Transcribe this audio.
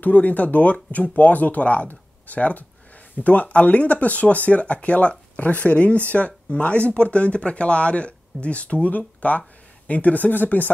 Orientador de um pós-doutorado, certo? Então, além da pessoa ser aquela referência mais importante para aquela área de estudo, tá? É interessante você pensar.